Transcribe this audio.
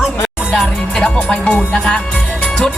คุณดารินศิรพงษ์ไพบูลย์นะคะ ชุด